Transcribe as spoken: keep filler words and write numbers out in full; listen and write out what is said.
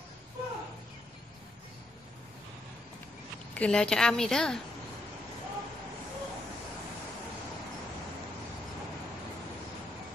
ขึ้นแล้วจะอาบอีกเด้อ